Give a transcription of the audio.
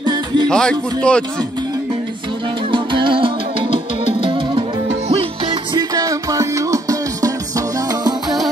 Hai cu toții! Uite cine mă iubește, sora mea.